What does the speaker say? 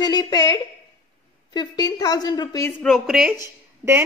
Paid 15,000 rupees brokerage. Then